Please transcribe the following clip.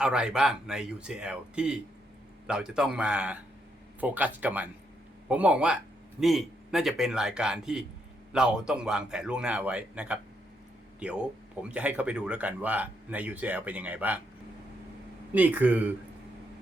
อะไรบ้างใน UCL ที่ เราจะต้องมา โฟกัสกับมัน ผมมองว่านี่น่าจะเป็นรายการที่เราต้องวางแผนล่วงหน้าไว้นะครับ เดี๋ยวผมจะให้เข้าไปดูแล้วกันว่าใน UCL เป็นยังไงบ้าง นี่คือ